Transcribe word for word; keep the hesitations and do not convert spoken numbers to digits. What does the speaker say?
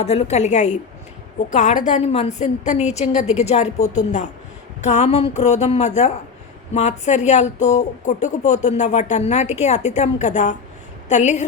బాధలు కలిగాయి. ఒక ఆడదాని మనసింత నీచంగా దిగజారిపోతుందా? కామం, క్రోధం, మద మాత్సర్యాలతో కొట్టుకుపోతుందా? వాటన్నిటికీ అతీతం కదా తల్లి.